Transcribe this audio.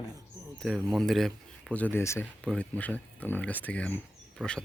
তো মন্দিরে পুজো দিয়েছে পুরোহিত মশাই, তো ওনার কাছ থেকে আমি প্রসাদ।